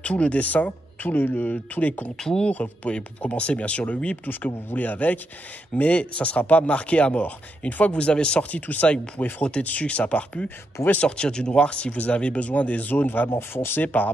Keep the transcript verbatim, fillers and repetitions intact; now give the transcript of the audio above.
Tout le dessin, tout le, le, tous les contours. Vous pouvez commencer bien sûr le whip, tout ce que vous voulez avec, mais ça ne sera pas marqué à mort. Une fois que vous avez sorti tout ça et que vous pouvez frotter dessus, que ça part plus, vous pouvez sortir du noir si vous avez besoin des zones vraiment foncées par